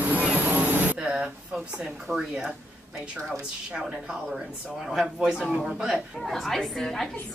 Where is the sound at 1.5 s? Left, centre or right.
Centre.